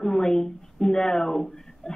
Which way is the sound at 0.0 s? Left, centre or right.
Centre.